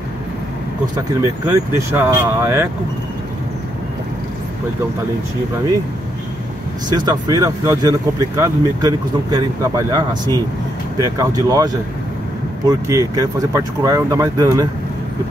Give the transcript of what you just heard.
Encostar aqui no mecânico, deixar a Eco pra ele dar um talentinho pra mim. Sexta-feira, final de ano é complicado, os mecânicos não querem trabalhar, assim, pegar carro de loja, porque querem fazer particular, não dá mais grana, né?